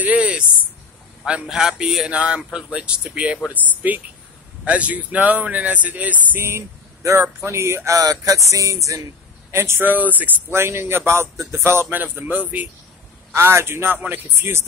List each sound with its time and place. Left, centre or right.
0.0 s a man's voice: centre; by 9.0 s right
9.5 s speech: right
10.5 s speech: right
13.3 s speech: right